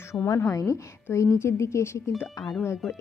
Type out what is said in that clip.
সমান হয়নি। তো এই নিচের দিকে এসে কিন্তু আরও একবার।